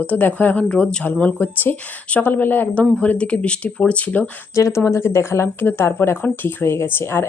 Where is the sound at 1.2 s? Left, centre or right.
Left.